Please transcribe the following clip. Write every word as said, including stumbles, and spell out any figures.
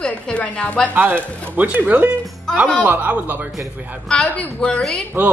We had a kid right now, but I would you really? I, I would love I would love our kid if we had one. I would be worried. A little